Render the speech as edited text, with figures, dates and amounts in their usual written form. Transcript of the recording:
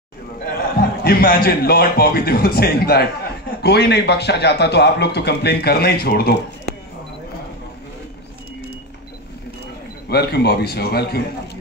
Imagine Lord Bobby Deol saying that. कोई नहीं बख्शा जाता तो आप लोग तो कंप्लेन करना ही छोड़ दो। Welcome Bobby sir, welcome.